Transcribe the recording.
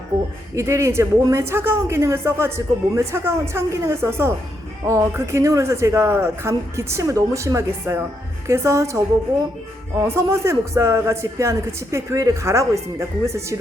이들이 이제 몸에 차가운 기능을 써가지고 몸에 차가운 찬 기능을 써서 그 기능으로 해서 제가 기침을 너무 심하게 했어요. 그래서 저보고 서머세 목사가 집회하는 그 집회 교회를 가라고 했습니다. 거기서.